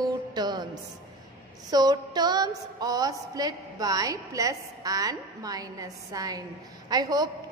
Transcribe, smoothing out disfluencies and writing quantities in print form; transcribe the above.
Terms. So terms are split by plus and minus sign. I hope.